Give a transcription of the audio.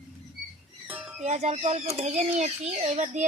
পেঁয়াজ অল্প অল্প ভেজে নিয়েছি, এবার দিয়ে